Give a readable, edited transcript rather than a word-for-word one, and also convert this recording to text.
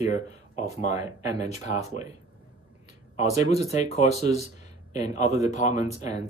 Year of my MEng pathway. I was able to take courses in other departments and